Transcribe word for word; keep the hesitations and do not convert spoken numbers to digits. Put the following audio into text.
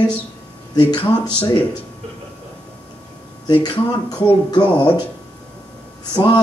Is, they can't say it. They can't call God Father.